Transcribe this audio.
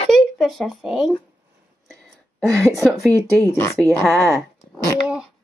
Toothbrush, I think. It's not for your teeth, it's for your hair. Oh, yeah.